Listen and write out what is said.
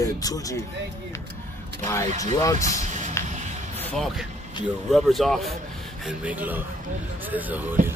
Tuji. Buy drugs, fuck your rubbers off, and make love, says the Holy.